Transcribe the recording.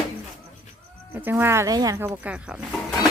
ก็จังว่าแล้วยันเขาบอกกล้าเขานะ